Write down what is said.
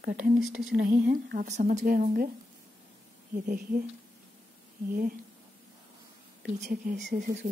कठिन स्टिच नहीं है, आप समझ गए होंगे। ये देखिए, ये पीछे के हिस्से से सुई।